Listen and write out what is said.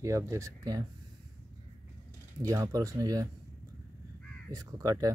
ये आप देख सकते हैं यहाँ पर उसने जो है इसको काटा है।